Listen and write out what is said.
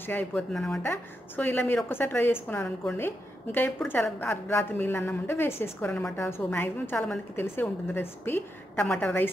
అయిపోతుంది అనమాట. సో ఇలా మీరు ఒక్కసారి ట్రై చేసుకున్నారనుకోండి, ఇంకా ఎప్పుడు చాలా రాత్రి మిగిలిన అన్నం ఉంటే వేస్ట్ చేసుకోరనమాట. సో మ్యాక్సిమం చాలా మందికి తెలిసే ఉంటుంది రెసిపీ టమాటా రైస్.